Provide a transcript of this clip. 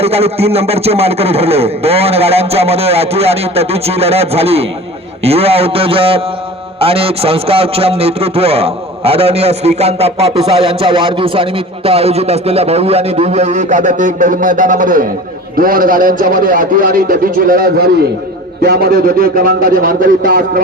ठिकाणी 3 नंबरचे मानकरी ठरले. दोन गाड्यांच्या मध्ये अटी आणि तटीची लढत झाली. युवा उद्योजक आणि एक संस्कारक्षम नेतृत्व आदरणीय श्रीकांत आप्पा पिसा यांच्या वाढदिवसानिमित्त आयोजित असलेल्या भव्य आणि दिव्य एक आदत एक बैल मैदानामध्ये दोन गाड्यांच्या मध्ये अटी आणि तटीची लढत झाली. त्यामध्ये द्वितीय क्रमांकाचे मानकरी तास.